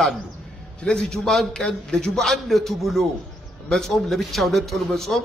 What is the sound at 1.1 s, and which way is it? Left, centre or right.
A man's voice, centre.